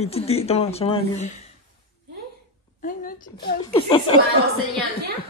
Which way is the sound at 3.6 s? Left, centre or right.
Centre.